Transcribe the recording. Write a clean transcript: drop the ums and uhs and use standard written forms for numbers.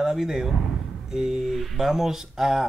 Video. Vamos a